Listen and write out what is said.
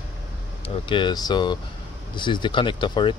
Okay, so this is the connector for it.